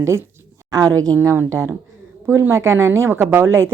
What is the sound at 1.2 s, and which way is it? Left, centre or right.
A woman's voice, right.